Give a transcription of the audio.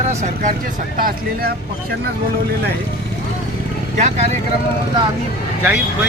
सरकारचे सत्ता असलेल्या पक्षांनाच बोलवलेलं आहे. त्या कार्यक्रमाला आम्ही जाहीर.